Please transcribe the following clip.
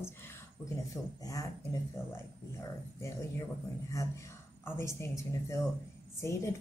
We're going to feel bad. We're going to feel like we are a failure. We're going to have all these things. We're going to feel sated.